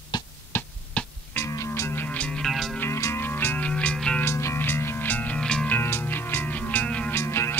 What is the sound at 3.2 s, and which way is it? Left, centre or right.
Music, left.